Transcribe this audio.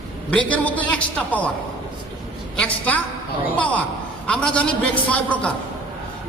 ব্রেকের মধ্যে এক্সট্রা পাওয়ার, এক্সট্রা পাওয়ার। আমরা জানি ব্রেক 6 প্রকার।